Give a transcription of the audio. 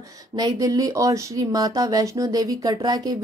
नई दिल्ली और श्री माता वैष्णो देवी कटरा के।